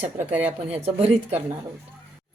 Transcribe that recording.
अशा प्रकारे आपण ह्याचं भरीत करणार आहोत.